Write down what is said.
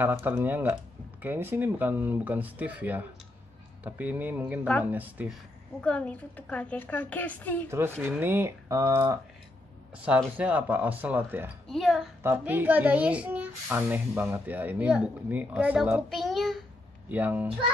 Karakternya nggak, kayaknya sih ini bukan Steve ya. Tapi ini mungkin temannya Steve. Bukan, itu tuh kakek-kakek Steve. Terus ini seharusnya apa? Ocelot ya? Iya. Tapi gak ada ini yesnya. Aneh banget ya. Ini Iya, ini gak ada ocelot kupingnya. Yang